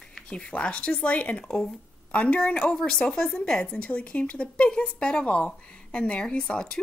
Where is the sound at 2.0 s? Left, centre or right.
Left.